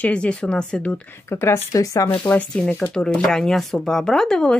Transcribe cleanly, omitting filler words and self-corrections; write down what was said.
Здесь у нас идут как раз с той самой пластины, которую я не особо обрадовалась.